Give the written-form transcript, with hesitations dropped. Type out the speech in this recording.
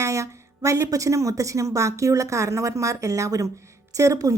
വല്യപ്പച്ചനും മുത്തച്ഛനും ബാക്കിയുള്ള കാരണവന്മാർ എല്ലാവരും.